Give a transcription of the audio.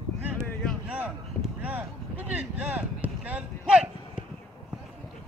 Allez les gars. Bien, bien, plus vite, bien, nickel. Ouais.